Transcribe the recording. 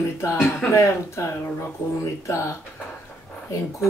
Comunità aperta, era una comunità in cui